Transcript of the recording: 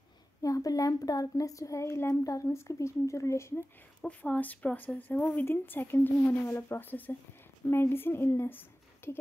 यहाँ पे lamp darkness जो है, ये लैम्प डार्कनेस के बीच में जो रिलेशन है वो फास्ट प्रोसेस है, वो with in seconds में होने वाला प्रोसेस है। मेडिसिन इलनेस, ठीक है।